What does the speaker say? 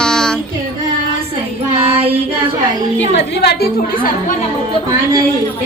ती मधली वाटी थोडी सरकवा ना, मधलं.